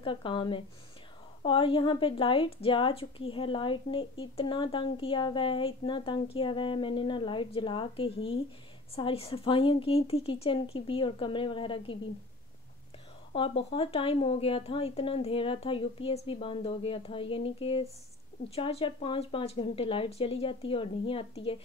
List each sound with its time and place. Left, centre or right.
0.0 s a woman's voice: left
13.3 s a woman's voice: left